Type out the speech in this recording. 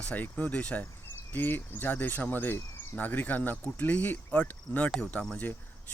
असा एकमेव देश आहे की ज्या देशामध्ये नागरिकांना कुठलीही अट न ठेवता, म्हणजे.